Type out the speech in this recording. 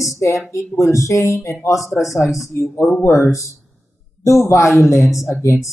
System, it will shame and ostracize you, or worse, do violence against.